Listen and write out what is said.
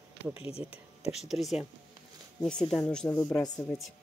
Выглядит. Так что, друзья, не всегда нужно выбрасывать.